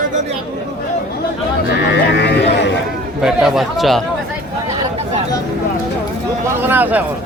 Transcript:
বেটা বাচ্চা।